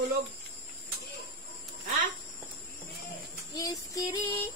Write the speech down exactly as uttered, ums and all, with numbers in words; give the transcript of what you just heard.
Tulog. Ha? Iskiri.